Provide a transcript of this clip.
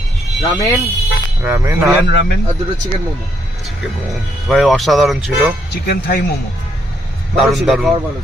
Ramen. Ramen. Korean ramen. আর দুটো chicken momo. Chicken momo ভাই অসাধারণ ছিল। চিকেন থাই মোমো। দারুণ দারুণ।